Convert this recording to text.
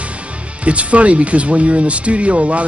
It's funny because when you're in the studio, a lot